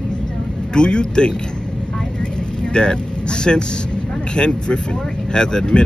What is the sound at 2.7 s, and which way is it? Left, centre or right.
Speech, left.